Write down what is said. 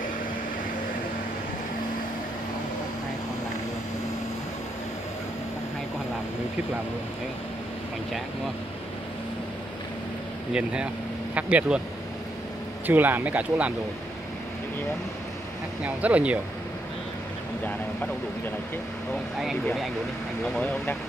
Hai con làm luôn. Hai con làm, mình thiết làm luôn, thấy không? Hoành tráng đúng không? Nhìn thấy không? Khác biệt luôn. Chưa làm với cả chỗ làm rồi. Khác nhau rất là nhiều. Ông già này bắt ông đủ giờ này chết. Anh đuổi đi, anh đuổi đi, anh đuổi. Ông đang.